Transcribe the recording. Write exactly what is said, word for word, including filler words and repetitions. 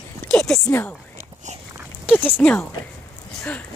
Get the snow. Get the snow.